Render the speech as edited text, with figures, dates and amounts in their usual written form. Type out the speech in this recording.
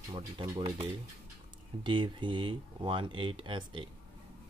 মডেলটা আমি বলে দিই, DV18SA।